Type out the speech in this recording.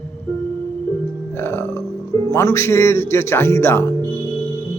মানুষের যে চাহিদা।